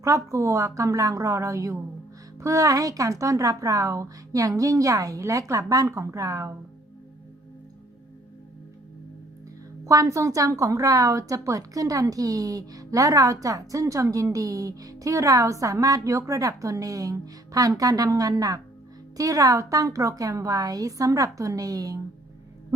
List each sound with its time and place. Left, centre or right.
0.0 s a woman's voice: right
9.8 s speech: right